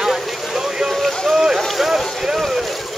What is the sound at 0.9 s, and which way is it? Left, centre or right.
Boat, centre.